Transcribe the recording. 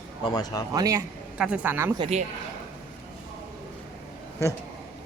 เรามาช้า อ๋อเนี่ยการศึกษาน้ำมะเขือเทศ